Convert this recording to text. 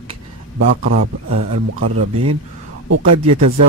بأقرب المقربين، وقد يتزوج.